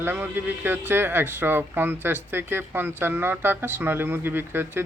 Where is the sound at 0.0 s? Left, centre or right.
Right.